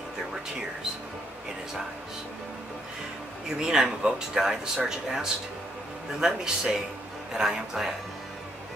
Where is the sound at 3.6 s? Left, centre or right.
Centre.